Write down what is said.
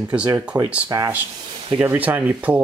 Because they're quite smashed. Like every time you pull